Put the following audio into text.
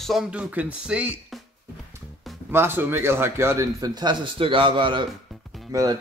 Som du kan se, Mads og Mikkel har gjort en fantastisk stykke arbejde med at.